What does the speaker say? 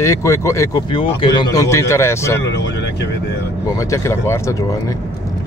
Eco, Eco, Eco più, che non ti interessa. Quelle non le voglio neanche vedere. Boh, metti anche la quarta, Giovanni.